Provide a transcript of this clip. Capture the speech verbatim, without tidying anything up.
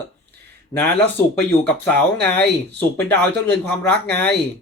นะแล้วศุกร์ไปอยู่กับเสาไง ศุกร์เป็นดาวเจ้าเรือนความรักไง